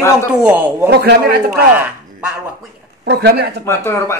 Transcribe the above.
Wong tuwa, wong Programe ra cetha. Pak Lurah kuwi. Programe ra cetha. Matur karo Pak.